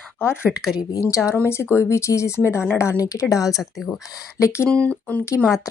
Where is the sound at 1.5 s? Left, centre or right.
Left.